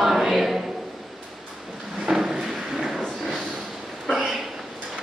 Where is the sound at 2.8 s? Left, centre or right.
Centre.